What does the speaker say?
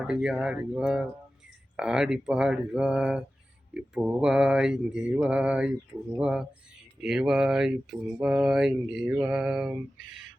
ஆடி ஆடி வா, ஆடி பாடி வா, இப்போ வா இங்கே வா, இப்போ வா இங்கே வா, இப்போ வா இங்கே வா.